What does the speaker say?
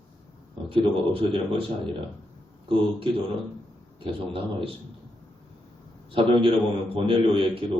기도가 없어지는 것이 아니라 그 기도는 계속 남아 있습니다. 사도행전에 보면 고넬료의 기도.